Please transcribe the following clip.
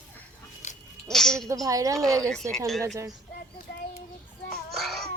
অতিরিক্ত ভাইরাল হয়ে গেছে ঠান্ডা জ্বর।